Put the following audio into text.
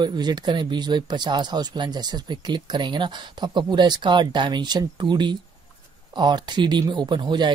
Visit करें 20 by 50 house plan, जैसे इस पर क्लिक करेंगे ना तो आपका पूरा इसका डायमेंशन 2D और 3D में ओपन हो जाएगा।